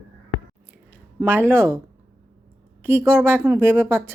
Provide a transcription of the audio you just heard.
মাইলো, কি করবা এখন ভেবে পাচ্ছ।